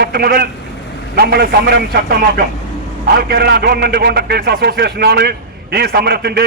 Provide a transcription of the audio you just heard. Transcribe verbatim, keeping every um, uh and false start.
പത്ത് മുതൽ നമ്മൾ സമരം ശക്തമാക്കും. ആൾ കേരള ഗവൺമെന്റ് കോൺട്രാക്ടേഴ്സ് അസോസിയേഷനാണ് ഈ സമരത്തിന്റെ.